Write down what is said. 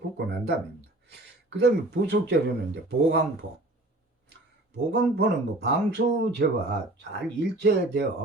굽고 난 다음입니다. 그 다음에 부속 재료는 이제 보강포. 보강포는 뭐 방수제와 잘 일체되어.